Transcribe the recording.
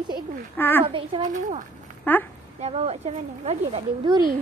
Cikgu. Ha. Bawa beg macam mana, Mak? Ha? Nak bawa macam mana? Bagi tak dia berduri.